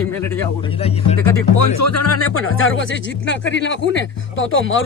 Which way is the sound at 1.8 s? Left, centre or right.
Left.